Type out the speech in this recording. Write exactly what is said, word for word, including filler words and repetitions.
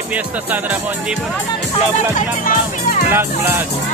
Fiesta San Ramon. Di po, vlog vlog lang, ma'am. Vlog, vlog.